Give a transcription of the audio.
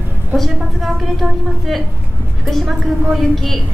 ご出発が遅れております。福島空港行き。